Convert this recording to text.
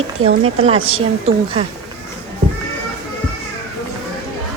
เตี๋ยวในตลาดเชียงตุงค่ะ